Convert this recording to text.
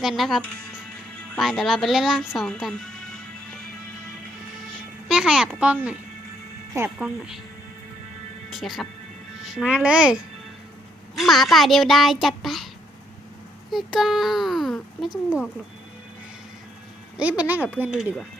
กันนะครับ ไปเดี๋ยวเราไปเล่นร่างสองกัน แม่ขยับกล้องหน่อย ขยับกล้องหน่อย โอเคครับ มาเลย หมาป่าเดียวดายจัดไป แล้วก็ไม่ต้องบอกหรอก เอ้ยไปเล่นกับเพื่อนดูดีกว่า